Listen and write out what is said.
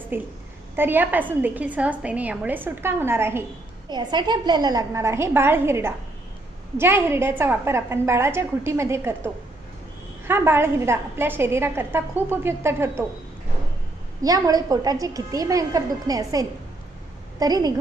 असतील तर यापासून देखील सहजतेने यामुळे सुटका होणार आहे. यासाठी आपल्याला लागणार आहे बाळ हिरडा. ज्या हिरड्याचा वापर आपण बाळाच्या घुटीमध्ये करतो. हा बाळ हिरडा आपल्या शरीराकरता खूप उपयुक्त ठरतो. यामुळे पोटाचे कितीही भयंकर दुखणे असेल तरी निघून.